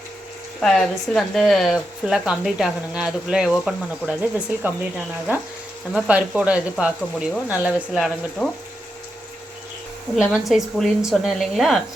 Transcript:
Whistle வந்து ஃபுல்லாக complete ஆகணுங்க. அதுக்குள்ளே ஓப்பன் பண்ணக்கூடாது. விசில் கம்ப்ளீட் ஆனால் தான் நம்ம பருப்போட இது பார்க்க முடியும். நல்லா விசில் அடங்கட்டும். லெமன் சைஸ் புளின்னு சொன்னேன் இல்லைங்களா?